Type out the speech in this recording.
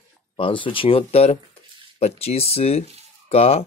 576 25 का।